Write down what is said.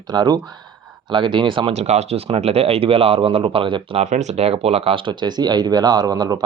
చెప్తున్నారు. అలాగే దీనికి సంబంధించిన కాస్ట్ చూసుకున్నట్లయితే 5,600 రూపాయలుగా చెప్తున్నారు ఫ్రెండ్స్. డేగపూల కాస్ట్ వచ్చేసి 5,600 రూపాయలు.